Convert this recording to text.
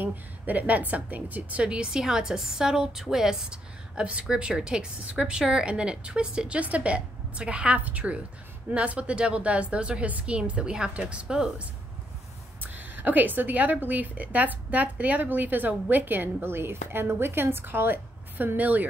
That it meant something. So do you see how it's a subtle twist of scripture? It takes the scripture and then it twists it just a bit. It's like a half truth. And that's what the devil does. Those are his schemes that we have to expose. Okay, so the other belief, the other belief is a Wiccan belief, and the Wiccans call it familiar.